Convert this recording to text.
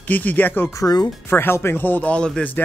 Geeky Gecko crew for helping hold all of this down.